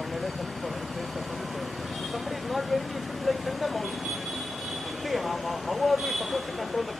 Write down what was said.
Somebody is not wearing, you should like send them out. See, how are we supposed to control the